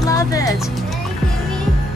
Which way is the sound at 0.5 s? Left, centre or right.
Centre.